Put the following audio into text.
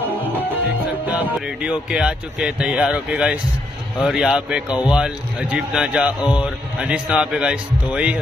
देख सकते हैं आप रेडी होके आ चुके हैं, तैयार होके गाइस। और यहाँ पे कव्वाल अजीब नाजा और अनीस वहाँ पे गाइस। तो वही।